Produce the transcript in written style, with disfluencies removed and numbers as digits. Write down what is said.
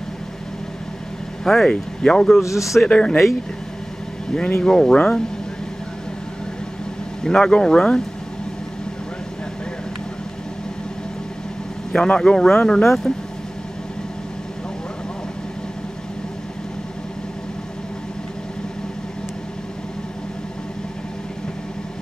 Hey, y'all go just sit there and eat? You ain't even gonna run? You're not gonna run? Y'all not gonna run or nothing?